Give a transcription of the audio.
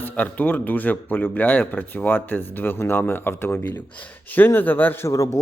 Артур дуже полюбляє працювати з двигунами автомобілів. Щойно завершив роботу.